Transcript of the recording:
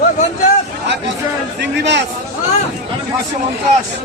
চিংড়ি মাছ 550।